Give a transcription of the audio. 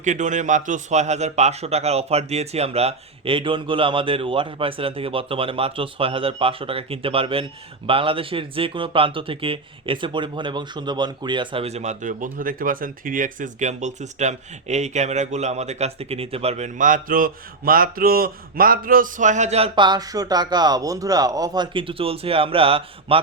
ড্রোনের মাত্র 6500 টাকার অফার দিয়েছি আমরা। এই ড্রোনগুলো আমাদের water price channel থেকে বর্তমানে মাত্র 6500 টাকা কিনতে পারবেন বাংলাদেশের যে কোনো প্রান্ত থেকে এসে পরিবহন এবং সুন্দরবন কুরিয়ার সার্ভিসের মাধ্যমে। বন্ধুরা দেখতে পাচ্ছেন 3 Axis gamble system, এই ক্যামেরাগুলো আমাদের কাছ থেকে নিতে পারবেন মাত্র মাত্র মাত্র 6500 টাকা। বন্ধুরা অফার কিন্তু চলছে, আমরা।